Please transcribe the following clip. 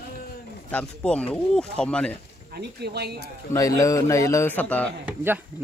ដើមស្ពងអូធំណាស់នេះ អានេះគេវាយ នៅលើសិតតាយ៉ា។